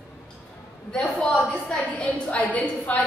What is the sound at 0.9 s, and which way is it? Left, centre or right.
A woman's voice, centre.